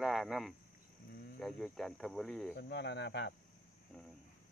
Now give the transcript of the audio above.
ลานำ แต่อยู่จันทบุรี เพิ่นมรณภาพ